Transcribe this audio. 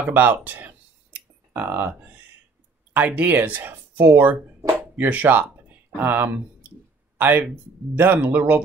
About ideas for your shop. I've done a little over